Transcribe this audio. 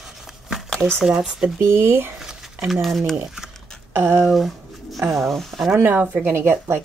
Okay, so that's the B and then the O, O. I don't know if you're going to get like